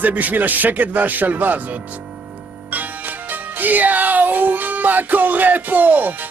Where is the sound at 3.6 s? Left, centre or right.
Right.